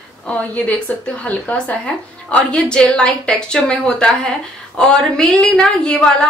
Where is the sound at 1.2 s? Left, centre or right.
Centre.